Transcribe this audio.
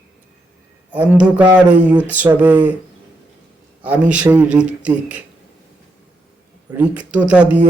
অন্ধকার এই উৎসবে আমি সেই ঋত্বিক, রিক্ততা দিয়ে।